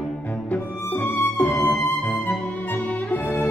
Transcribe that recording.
(no speech)